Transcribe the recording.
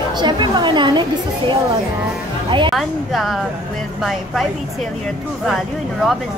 Siyempre, mga nanay gusto sale, ano? Ayan. And with my private sale here at True Value in Robinson.